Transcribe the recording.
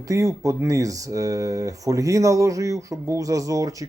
Под низ фольги наложив, щоб був зазорчик.